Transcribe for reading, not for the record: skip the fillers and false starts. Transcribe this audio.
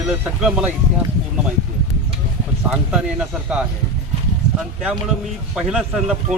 सगळं मला इतिहास पूर्ण माहिती आहे, पण सांगता नाही येण्यासारखं आहे. आणि त्यामुळं मी पहिलाच त्यांना फोन.